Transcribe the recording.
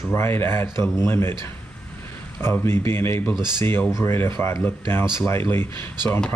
Right at the limit of me being able to see over it if I look down slightly. So I'm